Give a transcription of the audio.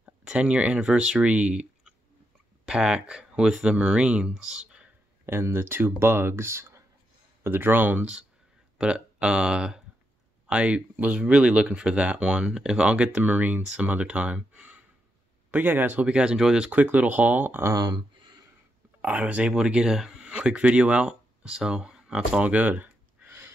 10-year anniversary pack with the Marines and the two bugs, or the drones, but I was really looking for that one. If I'll get the Marines some other time. But yeah, guys, hope you guys enjoy this quick little haul. I was able to get a quick video out, so that's all good.